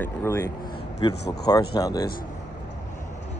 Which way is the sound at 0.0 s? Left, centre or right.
Centre.